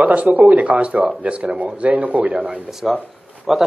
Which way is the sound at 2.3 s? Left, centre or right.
Right.